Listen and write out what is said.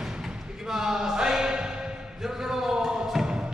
いきます。はい。00。